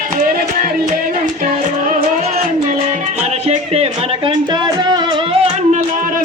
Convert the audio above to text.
వేరే దారి లేదంటారో అన్నలారా. మన శక్తే మనకంటారో అన్నలార.